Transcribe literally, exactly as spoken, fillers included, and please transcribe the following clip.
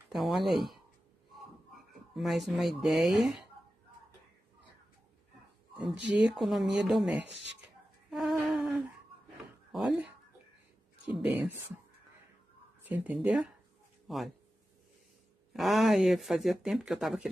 Então, olha aí. Mais uma ideia de economia doméstica. Ah, olha que benção. Você entendeu? Olha. Ai, fazia tempo que eu tava querendo.